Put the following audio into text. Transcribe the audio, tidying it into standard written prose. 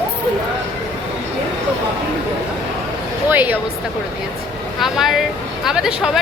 ও এই অবস্থা করে দিয়েছে। আমাদের সবার।